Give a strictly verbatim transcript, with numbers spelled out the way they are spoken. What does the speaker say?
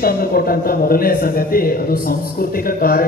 ತಂದುಕೊಟ್ಟಂತ ಮೊದಲನೇ ಸಂಗತಿ ಅದು ಸಾಂಸ್ಕೃತಿಕ ಕಾರ್ಯ.